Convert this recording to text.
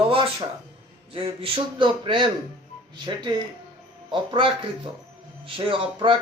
ভালোবাসা, যে বিশুদ্ধ প্রেম, সেটি অপ্রাকৃত। সেই।